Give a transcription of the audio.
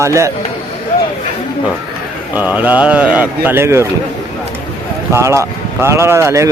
അല്ല, അതാ തലേ കയറുന്നു. കാള തലേ.